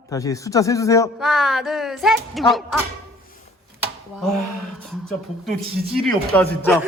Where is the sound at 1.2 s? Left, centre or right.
Centre.